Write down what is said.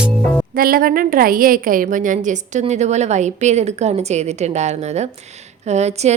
നല്ലവണ്ണം ഡ്രൈ ആയി കഴിയുമ്പോൾ ഞാൻ ജസ്റ്റ് ഒന്ന് ഇതുപോലെ വൈപ്പ് ചെയ്തെടുക്കുകയാണ് ചെയ്തിട്ടുണ്ടായിരുന്നത്.